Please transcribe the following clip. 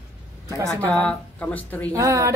Kayak ada chemistry-nya.